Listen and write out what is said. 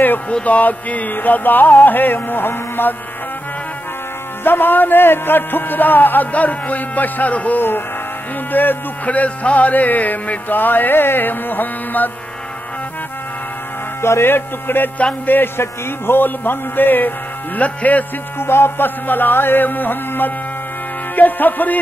खुदा की रजा है मोहम्मद। जमाने का ठुकरा अगर कोई बशर हो, उंदे दुखड़े सारे मिटाए मोहम्मद। करे टुकड़े चंदे शकी भोल भंदे, लथे सिजकू वापस वलाए मोहम्मद। के सफरी।